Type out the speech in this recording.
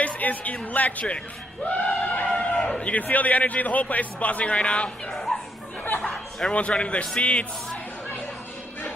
Is electric. You can feel the energy. The whole place is buzzing right now. Everyone's running to their seats.